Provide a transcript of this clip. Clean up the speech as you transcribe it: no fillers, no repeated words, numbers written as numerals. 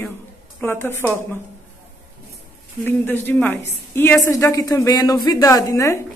Ó, plataforma. Lindas demais. E essas daqui também é novidade, né?